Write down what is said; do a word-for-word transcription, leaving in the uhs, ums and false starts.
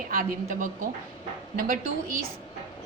આદિમ તબક્કો. Number two is.